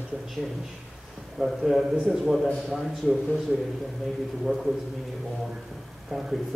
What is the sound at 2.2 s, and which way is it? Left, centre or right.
A man's voice, centre.